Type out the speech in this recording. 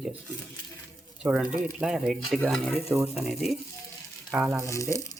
చేసుకుందాం. చూడండి, ఇట్లా రెడ్గా అనేది దోశ అనేది కాలాలండి.